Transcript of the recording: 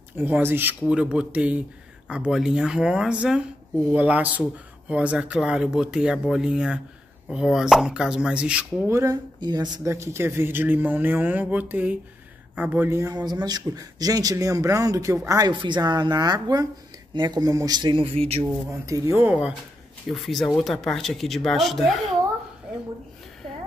O rosa escuro eu botei a bolinha rosa. O laço rosa claro eu botei a bolinha rosa, no caso mais escura. E essa daqui que é verde limão neon, eu botei a bolinha rosa mais escura. Gente, lembrando que eu fiz a anágua, né? Como eu mostrei no vídeo anterior, eu fiz a outra parte aqui debaixo da... Anterior, é muito.